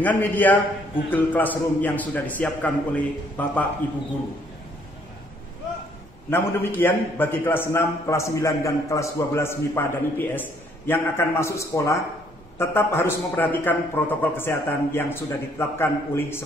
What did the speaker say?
Dengan media Google Classroom yang sudah disiapkan oleh Bapak Ibu Guru. Namun demikian, bagi kelas 6, kelas 9, dan kelas 12 MIPA dan IPS yang akan masuk sekolah, tetap harus memperhatikan protokol kesehatan yang sudah ditetapkan oleh.